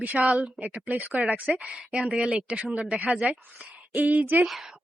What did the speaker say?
বিশাল একটা প্লেস করে রাখছে, এখান থেকে লেকটা সুন্দর দেখা যায়। এই যে।